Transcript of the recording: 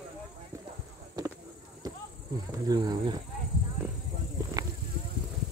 Đường nào nhỉ?